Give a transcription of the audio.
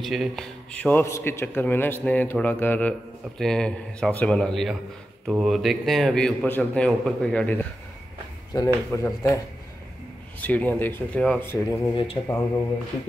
नीचे शॉप्स के चक्कर में ना इसने थोड़ा घर अपने हिसाब से बना लिया। तो देखते हैं अभी ऊपर चलते हैं, ऊपर का क्या डिज़ाइन। चलें ऊपर चलते हैं। सीढ़ियाँ देख सकते हो आप, सीढ़ियों में भी अच्छा काम हुआ है।